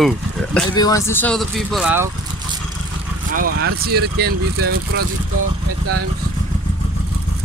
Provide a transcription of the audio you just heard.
Maybe he wants to show the people how hard it can be to have a project car at times.